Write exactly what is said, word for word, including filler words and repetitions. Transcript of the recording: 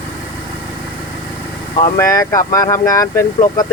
คอมแอร์กลับมาทำงานเป็นปกติ